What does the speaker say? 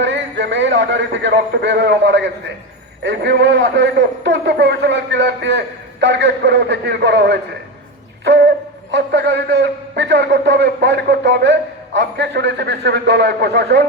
যে main artery থেকে রক্ত বের হয়ে মারা গেছে। এই ফিমোরাল আর্টারিতে অত্যন্ত প্রফেশনাল কিলার দিয়ে টার্গেট করে ওকে কিল করা হয়েছে। তো হত্যাকারীদের বিচার করতে হবে, বাইর করতে হবে। আজকে শুনেছি বিশ্ববিদ্যালয়ের প্রশাসন।